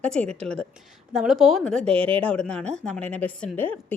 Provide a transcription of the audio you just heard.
ചെയ്തിട്ടുള്ളത്. നമ്മൾ പോകുന്നത് ദേരയുടെ അവിടെ നിന്നാണ്. നമ്മുടെ തന്നെ ബസ്സുണ്ട്.